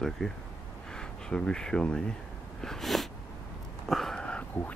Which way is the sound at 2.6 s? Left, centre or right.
Centre.